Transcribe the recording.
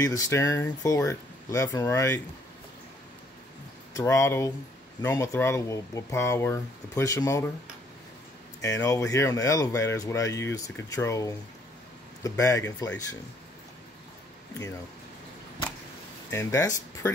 The steering for it, left and right. Throttle, normal throttle will power the pusher motor. And over here on the elevator is what I use to control the bag inflation, you know. And that's pretty.